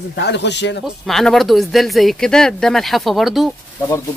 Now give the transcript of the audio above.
تعالي خش هنا. بص معانا برضو اسدال زي كده، ده ملحفه برضو. ده برضو.